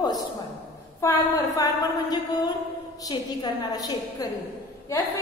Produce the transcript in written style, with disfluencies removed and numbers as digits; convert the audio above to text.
Postman. Farmer, farmer म्हणजे कोण? शेती करणारा शेतकरी.